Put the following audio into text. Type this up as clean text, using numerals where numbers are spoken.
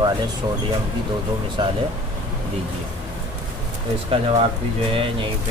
वाले सोडियम की दो दो मिसालें दीजिए। तो इसका जवाब भी जो है यहीं पे।